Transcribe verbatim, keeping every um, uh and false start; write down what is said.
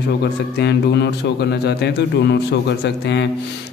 Show कर सकते हैं, do not show करना चाहते हैं तो do not show कर सकते हैं।